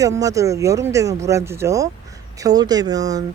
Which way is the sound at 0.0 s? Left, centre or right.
Centre.